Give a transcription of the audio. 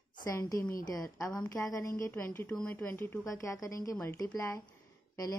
Centimetre. अब हम क्या करेंगे, 22 में 22 का क्या करेंगे, मल्टीप्लाई। पहले।